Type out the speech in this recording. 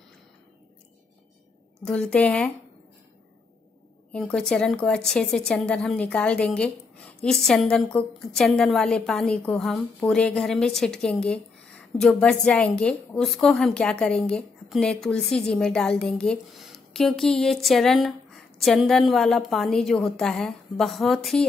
धुलते हैं। इनको चरण को अच्छे से चंदन हम निकाल देंगे। इस चंदन वाले पानी को हम पूरे घर में छिड़केंगे। जो बच जाएंगे उसको हम क्या करेंगे, अपने तुलसी जी में डाल देंगे, क्योंकि ये चरण चंदन वाला पानी जो होता है बहुत ही।